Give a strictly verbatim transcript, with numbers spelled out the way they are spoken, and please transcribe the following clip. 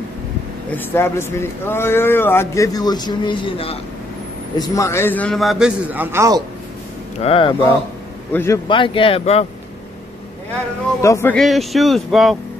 Establishment. Oh, yo, yo, I give you what you need. You know. It's my, it's none of my business. I'm out. All right, bro. Out. Where's your bike at, bro? Hey, I don't know. Don't forget your shoes, bro.